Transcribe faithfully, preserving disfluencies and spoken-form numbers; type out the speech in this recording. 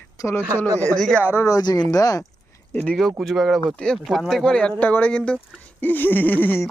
চলো চলো, এদিকে আরো রয়েছে কিন্তু। হ্যাঁ, এদিকেও কুচু কাঁকড়া ভর্তি। এ, প্রত্যেকবার একটা করে কিন্তু।